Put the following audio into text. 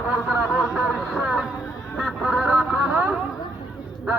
বলতে না বলতে সেই শিবপুরের আক্রমণ।